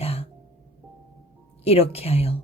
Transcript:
이렇게 하여.